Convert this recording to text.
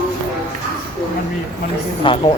มันมี ทาโก้